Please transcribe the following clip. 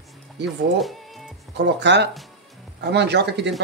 E vou colocar a mandioca aqui dentro.